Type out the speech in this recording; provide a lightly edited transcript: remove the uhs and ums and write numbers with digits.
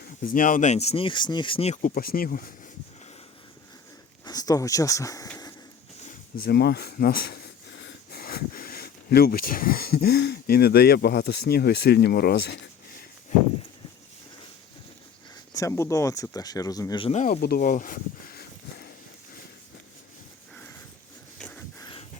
З дня в день сніг, сніг, сніг, купа снігу. З того часу зима нас любить і не дає багато снігу і сильні морози. Ця будова, це теж, я розумію, Женева будувала.